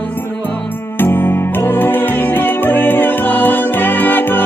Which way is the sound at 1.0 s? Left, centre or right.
Left.